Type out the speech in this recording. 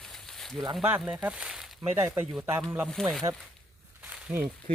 อยู่หลังบ้านเลยครับ ไม่ได้ไปอยู่ตามลำห้วยครับ นี่คือ